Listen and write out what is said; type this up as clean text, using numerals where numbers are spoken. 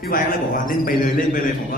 พี่ไวท์ก็เลยบอกว่าเล่นไปเลยเล่นไปเลยผมก็